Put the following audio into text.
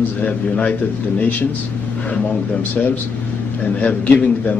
Have united the nations among themselves and have given them.